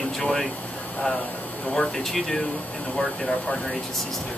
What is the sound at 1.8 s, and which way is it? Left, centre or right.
Speech, centre.